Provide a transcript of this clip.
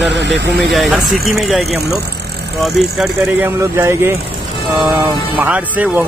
Depot में जाएगा, city में जाएंगे हम लोग। तो अभी स्टार्ट करेंगे हम लोग, जाएंगे महाड़ से।